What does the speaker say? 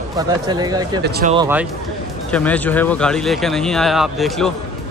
पता चलेगा कि अच्छा हुआ भाई कि मैं जो है वो गाड़ी लेके नहीं आया। आप देख लो।